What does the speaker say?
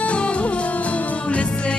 Ul ass-a.